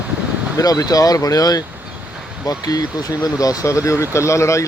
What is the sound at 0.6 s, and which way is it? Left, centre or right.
Speech, left.